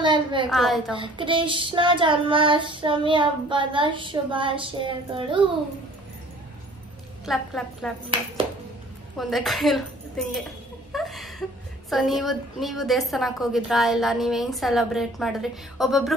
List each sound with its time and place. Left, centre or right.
0.0 s a woman's voice: centre
0.5 s a woman's voice: centre
0.9 s child singing: centre
7.2 s a woman's voice: centre
9.2 s a woman's voice: centre
10.9 s a sound: centre
11.9 s a woman's voice: centre